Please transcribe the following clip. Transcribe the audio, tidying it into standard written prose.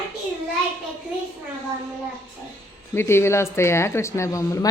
టీవీలో అయితే కృష్ణ బొమ్మలు వస్తాయి. మీ టీవీలో వస్తాయా కృష్ణ బొమ్మలు?